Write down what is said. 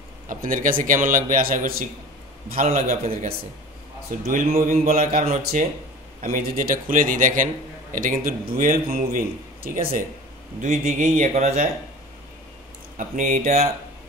আপনাদের কাছে কেমন লাগবে? আশা করছি ভালো লাগবে আপনাদের কাছে। So dual moving বলার কারণ হচ্ছে, আমি যদি এটা খুলে দিই, দেখেন এটা কিন্তু ডুয়েল মুভিং, ঠিক আছে, দুই দিকেই ইয়ে করা যায়। আপনি এটা